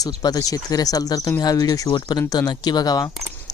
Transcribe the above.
उत्पादक शेतकरी असाल तर तुम्ही हा व्हिडिओ शेवटपर्यंत नक्की बघावा.